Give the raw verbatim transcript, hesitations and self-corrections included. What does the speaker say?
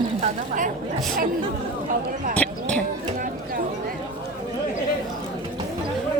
เขาก็ได้